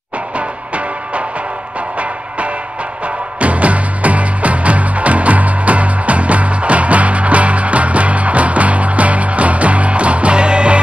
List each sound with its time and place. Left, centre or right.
0.4 s music: right
3.3 s music: right